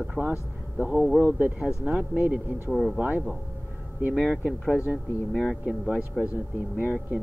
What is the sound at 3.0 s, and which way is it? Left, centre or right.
Speech, right.